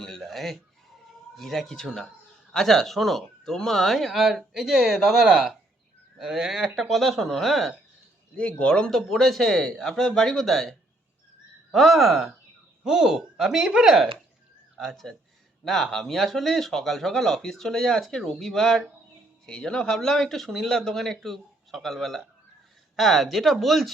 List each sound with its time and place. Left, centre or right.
0.0 s a sound: centre
1.4 s speech: centre
8.4 s speech: left
8.9 s speech: centre
20.5 s speech: centre
20.7 s speech: centre